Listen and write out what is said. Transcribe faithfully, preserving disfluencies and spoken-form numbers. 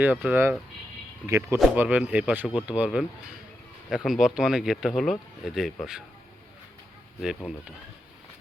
আপনারা গেট করতে পারবেন, এই পাশে করতে পারবেন। এখন বর্তমানে গেটটা হলো এই যে এই পাশে, যে পর্যন্ত।